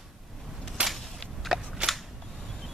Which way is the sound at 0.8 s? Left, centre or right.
Right.